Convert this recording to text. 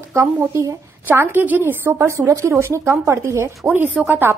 कम होती है। चांद के जिन हिस्सों पर सूरज की रोशनी कम पड़ती है उन हिस्सों का तापमान।